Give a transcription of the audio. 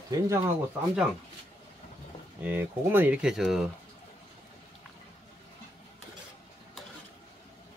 된장하고 쌈장, 예, 그거만 이렇게.